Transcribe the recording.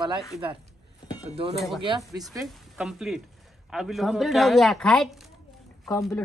वाला इधर, तो दोनों हो गया बीच पे कंप्लीट। अभी लोग कंप्लीट हो गया, खाए कंप्लीट।